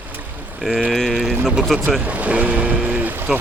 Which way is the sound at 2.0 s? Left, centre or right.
Right.